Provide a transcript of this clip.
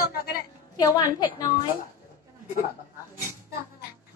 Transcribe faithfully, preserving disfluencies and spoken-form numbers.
เขียวหวานเผ็ดน้อย